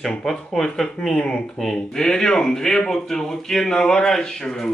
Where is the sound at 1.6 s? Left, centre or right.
Centre.